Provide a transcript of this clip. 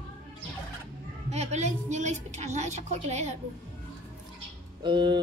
ហើយពេលលេងយើងលេង speed ខ្លាំងហើយឆាប់ខូចកលេត្រូវ។ អឺ។